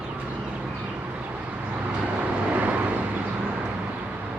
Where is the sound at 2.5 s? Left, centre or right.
Right.